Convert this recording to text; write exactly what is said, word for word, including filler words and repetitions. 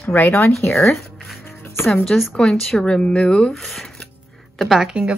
right on here. So I'm just going to remove the backing of